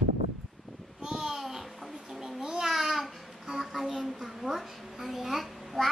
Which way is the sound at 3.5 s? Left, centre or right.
Centre.